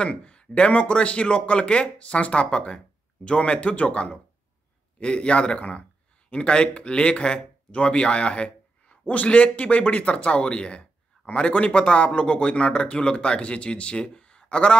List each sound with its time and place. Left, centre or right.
0.0 s a man's voice: left